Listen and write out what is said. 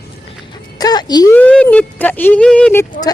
Kainit, kainit,